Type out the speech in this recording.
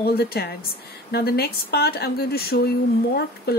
All the tags. Now the next part, I'm going to show you more.